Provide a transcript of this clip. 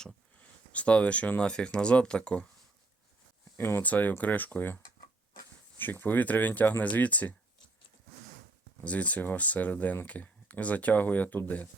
Ставиш його нафіг назад тако. І оцею кришкою. Чик, повітря він тягне звідси. Звідси його з серединки. І затягує туди.